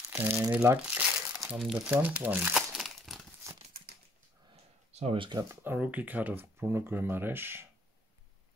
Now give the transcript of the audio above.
Any luck from the front ones? So we've got a rookie card of Bruno Guimaraes.